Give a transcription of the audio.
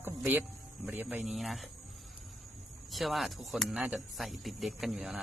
ก็ Brave ใบนี้นะ เชื่อว่าทุกคนน่าจะใส่ติด deck กันอยู่แล้วนะ